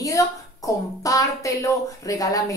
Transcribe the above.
Compártelo, regálame.